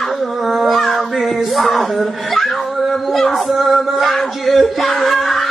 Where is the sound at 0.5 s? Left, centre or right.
Centre.